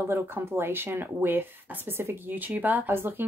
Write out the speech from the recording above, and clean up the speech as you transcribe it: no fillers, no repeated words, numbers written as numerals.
A little compilation with a specific YouTuber. I was looking